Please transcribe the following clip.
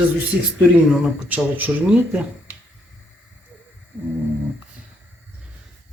З усіх сторін вона почала чорніти.